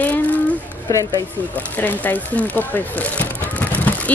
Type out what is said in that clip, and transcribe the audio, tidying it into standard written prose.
En 35. 35 pesos.